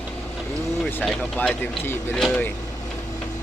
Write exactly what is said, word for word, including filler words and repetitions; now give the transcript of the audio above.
อู้ใส่เข้าไปเต็มที่ไปเลย